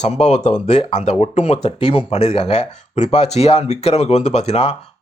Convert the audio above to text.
சம்பவத்தை வந்து அந்த ஒட்டுமொத்த டீமும் பண்ணியிருக்காங்க. குறிப்பாக சியான் விக்ரமுக்கு வந்து பார்த்தீங்கன்னா